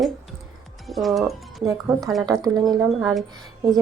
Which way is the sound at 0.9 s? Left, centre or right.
Centre.